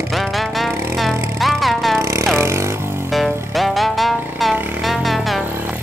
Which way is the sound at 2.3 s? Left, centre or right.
Right.